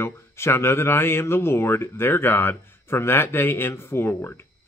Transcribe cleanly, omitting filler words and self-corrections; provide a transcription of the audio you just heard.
Shall know that I am the Lord their God from that day and forward.